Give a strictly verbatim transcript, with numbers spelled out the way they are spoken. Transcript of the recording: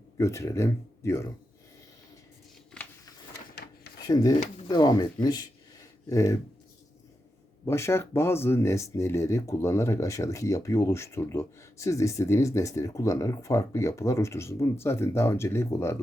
Götürelim diyorum. Şimdi devam etmiş. Ee, Başak bazı nesneleri kullanarak aşağıdaki yapıyı oluşturdu. Siz de istediğiniz nesneleri kullanarak farklı yapılar oluşturursunuz. Bunu zaten daha önce Lego'larda